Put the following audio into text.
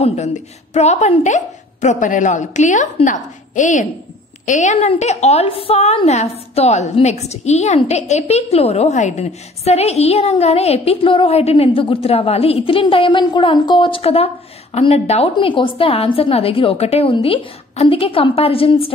ఉంటుంది. ప్రాప్ అంటే ప్రొపెనలాల్. Clear? Now AN అంటే alpha naphthol. Next ఈ అంటే ఎపిక్లోరోహైడ్రిన్. సరే, ఈ అనగానే ఎపిక్లోరోహైడ్రిన్ ఎందుకు గుర్తు రావాలి, ఇథిలిన్ డయమైన్ కూడా అనుకోవచ్చు కదా అన్న డౌట్ మీకు వస్తే ఆన్సర్ నా దగ్గర ఒకటే ఉంది. అందుకే కంపారిజన్.